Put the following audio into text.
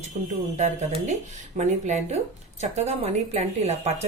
పెంచుకుంటూ ఉంటారు కదండి మనీ ప్లాంట్. చక్కగా మనీ ప్లాంట్ ఇలా పచ్చ.